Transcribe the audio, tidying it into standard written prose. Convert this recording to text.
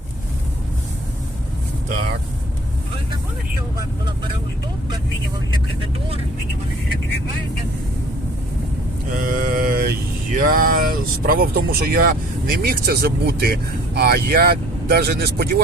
Так. Ви забули, що у вас була переуступка, змінювався кредитор, змінювалися реквізити? Справа в тому, що я не міг це забути, а я навіть не сподівався.